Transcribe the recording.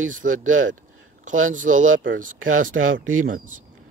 the dead, cleanse the lepers, cast out demons.